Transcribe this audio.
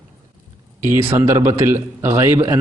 ഈ സന്ദർഭത്തിൽ ഗൈബ്.